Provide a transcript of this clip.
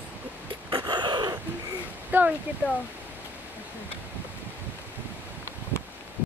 Dank je toch.